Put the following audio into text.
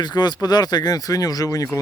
Господарства, як він свиню вживу ніколи.